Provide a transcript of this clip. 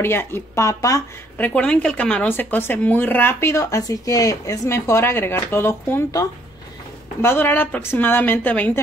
Y papa. Recuerden que el camarón se cose muy rápido, así que es mejor agregar todo junto. Va a durar aproximadamente 20